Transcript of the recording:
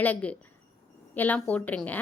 மிளகு எல்லாம் போட்டுருங்க.